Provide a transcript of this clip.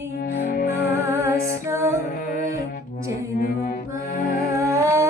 আশ্রয় যেন পাই।